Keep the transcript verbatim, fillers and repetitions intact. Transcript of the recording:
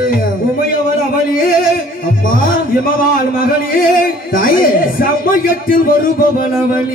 உமையவள் அவளே அம்மா இமவாள் மகளே தாயே சமயத்தில் வருபவள் அவளே.